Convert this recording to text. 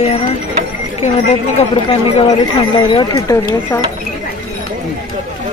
है ना कि मतलब इतने कपड़े पहनने के बाद ठंड लग रही है और ठिठुर रहे सब।